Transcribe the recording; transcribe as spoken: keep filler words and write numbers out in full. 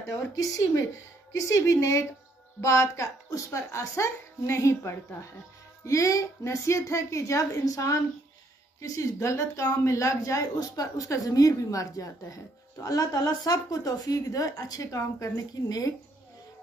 और किसी में किसी भी नेक बात का उस पर असर नहीं पड़ता है। ये नसीहत है कि जब इंसान किसी गलत काम में लग जाए, उस पर उसका ज़मीर भी मर जाता है। तो अल्लाह ताला सबको तौफीक दे अच्छे काम करने की, नेक।